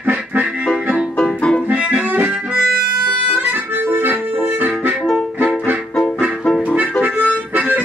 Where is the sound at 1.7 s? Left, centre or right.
Right.